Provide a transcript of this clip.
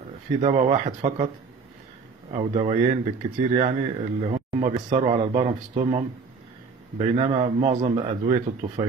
في دواء واحد فقط أو دوايين بالكتير يعني اللي هم بيأثروا على ال Paramphistomum، بينما معظم أدوية الطفيليات.